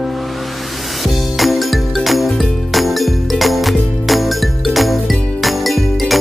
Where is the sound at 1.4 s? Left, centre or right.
Centre.